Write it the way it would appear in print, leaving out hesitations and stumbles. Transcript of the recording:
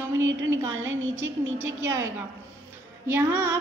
Denominator निकालना है, नीचे के नीचे क्या आएगा। यहाँ आप।